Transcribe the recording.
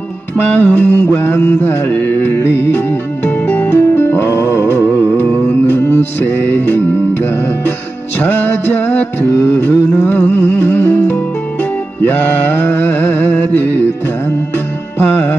마음과는 달리 어느새인가 찾아드는 야릇한.